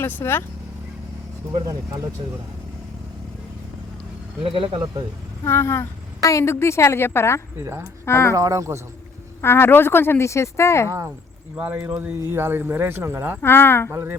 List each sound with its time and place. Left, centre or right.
0.0 s speech: left
4.6 s speech: right
5.5 s speech: left
7.6 s speech: right
8.0 s speech: left
8.4 s speech: right
9.4 s speech: left
11.5 s speech: right
13.4 s speech: left
13.9 s speech: right